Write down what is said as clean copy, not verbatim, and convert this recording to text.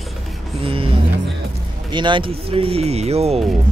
E93, yo.